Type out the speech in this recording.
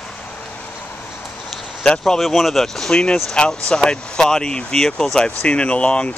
That's probably one of the cleanest outside body vehicles I've seen in a long